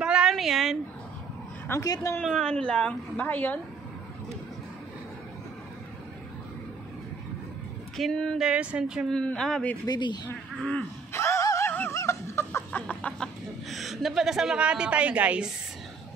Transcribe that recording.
Bakla, ano yan? Ang cute ng mga ano lang. Bahay yon? Kinder Centrum. Ah, baby. Nasa Makati tayo, guys.